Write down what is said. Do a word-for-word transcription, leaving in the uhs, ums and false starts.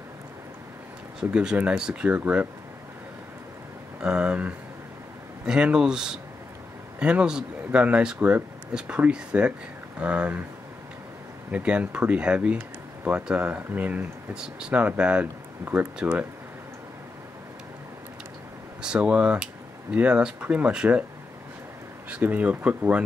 So it gives you a nice secure grip. Um, the handle's, handle's got a nice grip. It's pretty thick, um, and again, pretty heavy. But uh, I mean, it's it's not a bad grip to it. So uh, yeah, that's pretty much it. Just giving you a quick run.